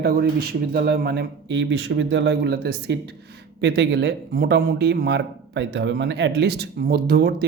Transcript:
Category বিশ্ববিদ্যালয় মানে এই বিশ্ববিদ্যালয়গুলোতে সিট পেতে গেলে মোটামুটি মার্ক পাইতে হবে, মানে অ্যাটলিস্ট মধ্যবর্তী।